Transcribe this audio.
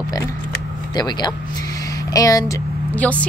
Open. There we go. And you'll see